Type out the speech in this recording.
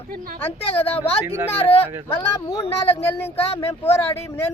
అంతే కదా. వాళ్ళు తిన్నారు. మళ్ళా 3-4 నెలలు ఇంకా మేము పోరాడి నేను.